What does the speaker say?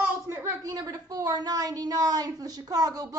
Ultimate Rookie number to 499 for the Chicago